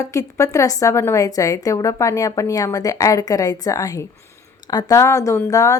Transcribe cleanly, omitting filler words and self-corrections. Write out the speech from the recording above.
कितपत रस्सा बनवायचा आहे तेवढं पाणी आपण यामध्ये ॲड करायचं आहे. आता दोनदा.